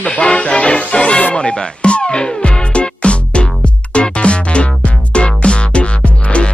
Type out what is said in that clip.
The box and get double your money back.